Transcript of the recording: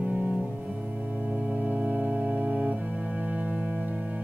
(no speech)